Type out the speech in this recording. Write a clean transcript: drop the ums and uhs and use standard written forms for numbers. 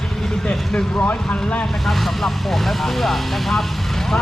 Limited 100 คันแรกนะครับสำหรับหมวกและเสื้อนะครับ